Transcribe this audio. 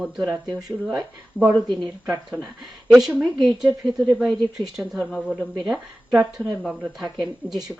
মধ্যরাতেও শুরু হয় বড়দিনের প্রার্থনা। এ সময় গির্জার ভেতরে বাইরে খ্রিস্টান ধর্মাবলম্বীরা প্রার্থনায় মগ্ন থাকেন। যীশু।